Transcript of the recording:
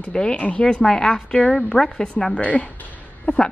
Today, and here's my after breakfast number. That's not